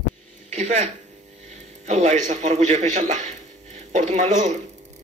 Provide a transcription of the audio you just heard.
كيفاه؟ الله يصفر وجهك ان شاء الله. Porte-malheur.